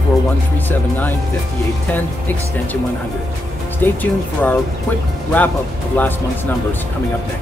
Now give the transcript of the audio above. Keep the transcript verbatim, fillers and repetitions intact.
Four one three seven nine five eight one zero, extension one hundred. Stay tuned for our quick wrap-up of last month's numbers coming up next.